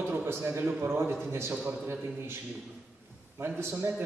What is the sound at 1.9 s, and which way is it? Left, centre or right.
Speech, right.